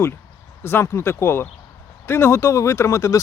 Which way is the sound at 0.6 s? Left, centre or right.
Left.